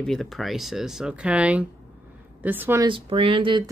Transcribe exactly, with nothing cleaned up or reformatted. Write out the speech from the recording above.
Give you the prices, okay? This one is branded.